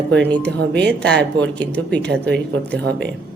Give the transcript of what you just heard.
করে নিতে হবে, তারপর কিন্তু পিঠা তৈরি করতে হবে।